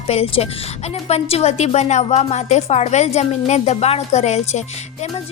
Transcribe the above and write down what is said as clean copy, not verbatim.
આપેલ છે અને પંચવટી બનાવવા માટે ફાળવેલ જમીનને દબાણ કરેલ છે. તેમજ.